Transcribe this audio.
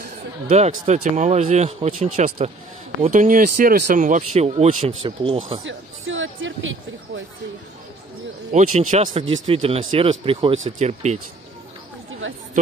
Да, кстати, Малайзия очень часто. Вот у нее с сервисом вообще очень все плохо. Все терпеть приходится их. Очень часто действительно сервис приходится терпеть.